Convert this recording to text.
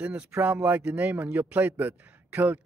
Then it's probably like the name on your plate, but called.